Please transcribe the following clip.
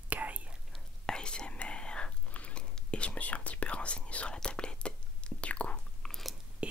Kai ASMR et je me suis un petit peu renseignée sur la tablette du coup.